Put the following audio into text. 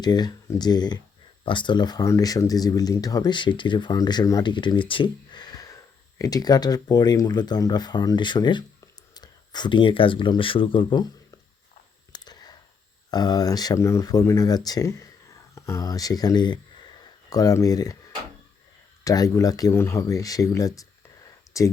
যে পাঁচতলা ফাউন্ডেশন দিয়ে যে বিল্ডিংটা হবে সেটির ফাউন্ডেশন মাটি কেটে নিচ্ছি। এটি কাটার পরেই মূলত আমরা ফাউন্ডেশনের ফুটিংয়ের কাজগুলো আমরা শুরু করব। সামনে আমার ফোরম্যান আগাচ্ছে, সেখানে কলামের ট্রাইগুলা কেমন হবে সেগুলা চেক।